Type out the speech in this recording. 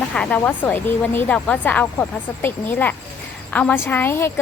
นะคะแต่ว่าสวยดีวันนี้เราก็จะเอาขวดพลาสติกนี้แหละ เอามาใช้ให้เกิด